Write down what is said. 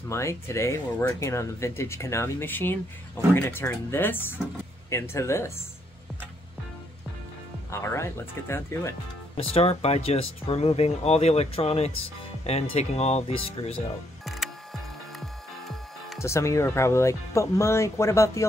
Mike. Today we're working on the vintage Konami machine, and we're going to turn this into this. All right, let's get down to it. I'm going to start by just removing all the electronics and taking all of these screws out. So some of you are probably like, but Mike, what about the